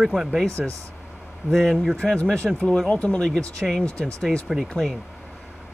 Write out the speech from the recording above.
Frequent basis, then your transmission fluid ultimately gets changed and stays pretty clean.